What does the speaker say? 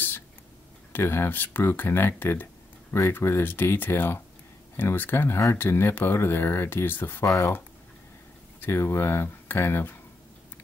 To have sprue connected right where there's detail, and it was kind of hard to nip out of there. I had to use the file to kind of